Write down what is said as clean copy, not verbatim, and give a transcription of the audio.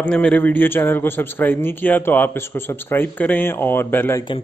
आपने मेरे video channel को सब्सक्राइब नहीं किया तो आप इसको सब्सक्राइब करें और बेल आइकन।